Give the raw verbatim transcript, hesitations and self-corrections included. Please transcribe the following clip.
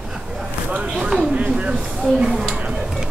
I didn't say that.